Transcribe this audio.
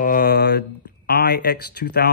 iX2000.